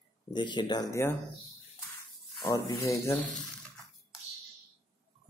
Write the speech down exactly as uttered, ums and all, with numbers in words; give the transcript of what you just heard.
देखिए डाल दिया, और भी है इधर।